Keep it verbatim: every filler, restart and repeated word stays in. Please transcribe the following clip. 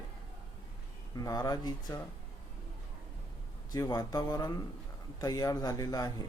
नाराजीचं जे वातावरण तयार झालेलं आहे.